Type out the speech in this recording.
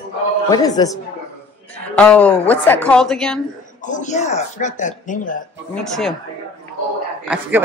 What is this? Oh, what's that called again? Oh yeah, I forgot that name of that. Me too. I forget.